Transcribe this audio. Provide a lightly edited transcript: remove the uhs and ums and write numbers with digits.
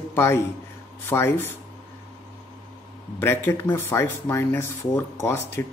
पाई 5 bracket में 5 minus 4 cos theta.